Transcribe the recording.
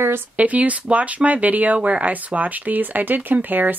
If you watched my video where I swatched these, I did compare